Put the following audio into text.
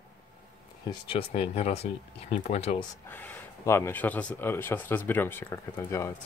Если честно, я ни разу им не пользовался. Ладно, сейчас разберемся, как это делается.